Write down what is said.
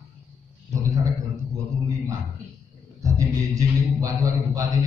Mboten sampai 2025. Dadi benjing niku bupati wakil bupati.